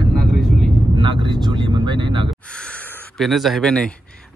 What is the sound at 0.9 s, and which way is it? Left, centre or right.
Speech, centre.